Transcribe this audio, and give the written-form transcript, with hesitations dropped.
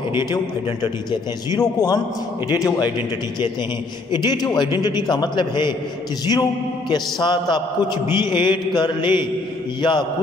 Additive identity कहते हैं। Zero को हम एडिटिव आइडेंटिटी कहते हैं। एडिटिव आइडेंटिटी का मतलब है कि ज़ीरो के साथ आप कुछ भी ऐड कर ले या।